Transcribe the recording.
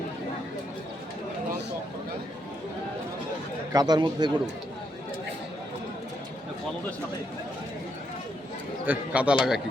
কাদার মধ্যে গরু, কাদা লাগা কি।